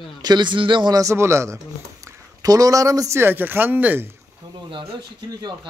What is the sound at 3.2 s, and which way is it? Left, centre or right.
Speech, right.